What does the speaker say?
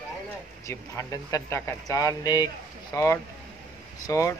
जे भांडण तंटा कर, चाल नेक, सोड, सोड।